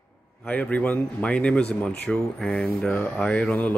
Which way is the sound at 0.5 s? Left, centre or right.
Left.